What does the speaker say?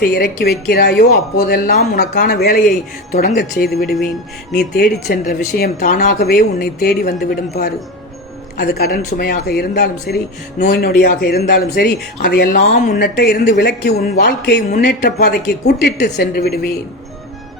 இறக்கி வைக்கிறாயோ அப்போதெல்லாம் உனக்கான வேலையை தொடங்கச் செய்து விடுவேன். நீ தேடிச் சென்ற விஷயம் தானாகவே உன்னை தேடி வந்துவிடும் பாரு. அது கடன் சுமையாக இருந்தாலும் சரி, நோய் நொடியாக இருந்தாலும் சரி, அதையெல்லாம் முன்னட்ட இருந்து விலக்கி உன் வாழ்க்கையை முன்னேற்ற பாதைக்கு கூட்டிட்டு சென்று விடுவேன்.